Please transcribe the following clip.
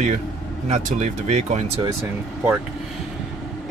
You not to leave the vehicle until it's in park.